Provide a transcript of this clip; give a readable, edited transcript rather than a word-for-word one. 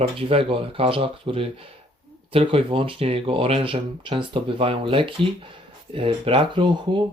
Prawdziwego lekarza, który tylko i wyłącznie jego orężem często bywają leki, brak ruchu.